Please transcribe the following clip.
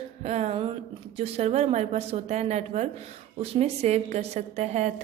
जो सर्वर हमारे पास होता है नेटवर्क, उसमें सेव कर सकता है।